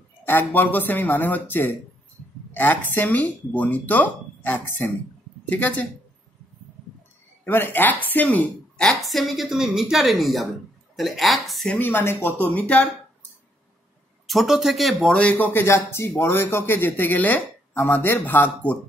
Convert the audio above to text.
1 বর্গ সেমি মানে হচ্ছে 1 সেমি গণিত 1 সেমি, ঠিক আছে? এবার 1 সেমি, 1 সেমিকে তুমি মিটারে নিয়ে যাবে, তাহলে 1 সেমি মানে কত মিটার? ছোট থেকে বড় এককে যাচ্ছি, বড় এককে যেতে গেলে আমাদের ভাগ করতে।